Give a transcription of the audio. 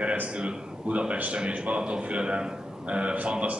Keresztül Budapesten és Balatonfüreden fantasztikus.